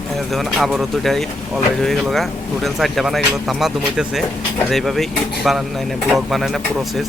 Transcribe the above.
যখন আবারও দুইটা ইট অলরেডি হয়ে গেল গা, টোটাল চারটা বানাই গেল, তার মাধ্যম হইতেছে। আর এইভাবে ইট বানায় না, ব্লক বানায় না প্রসেস।